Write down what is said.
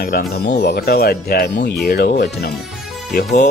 గ్రంథము 1వ అధ్యాయము 7వ వచనము. యెహోవా.